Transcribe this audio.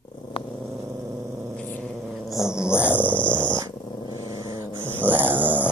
(no speech)